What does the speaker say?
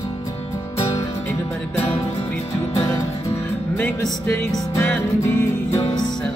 Ain't nobody better, we do it better. Make mistakes and be yourself.